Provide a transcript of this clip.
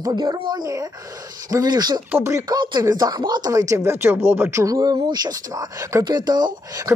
По Германии. Вы видишь, фабрикациями захватываете, блядь, чужое имущество, капитал.